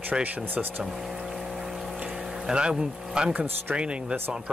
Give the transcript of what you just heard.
Filtration system. And I'm constraining this on